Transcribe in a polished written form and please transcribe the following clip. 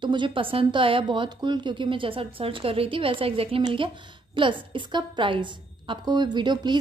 तो मुझे पसंद तो आया बहुत कूल, क्योंकि मैं जैसा सर्च कर रही थी वैसा एग्जैक्टली मिल गया। प्लस इसका प्राइस, आपको वीडियो प्लीज़।